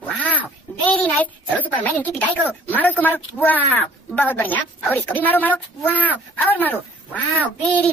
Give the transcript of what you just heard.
वाह, very nice. चलो Superman इनकी पिटाई करो, मारो इसको मारो। वाह बहुत बढ़िया, और इसको भी मारो मारो। वाह और मारो। वाह वेरी।